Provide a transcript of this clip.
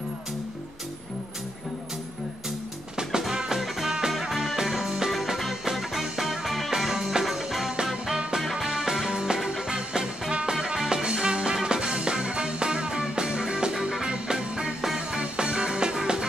(no speech)